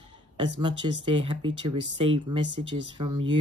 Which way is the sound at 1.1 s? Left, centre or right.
Centre.